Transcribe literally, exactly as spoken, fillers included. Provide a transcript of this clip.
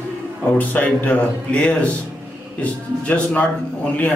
Outside uh, players. It's just not only.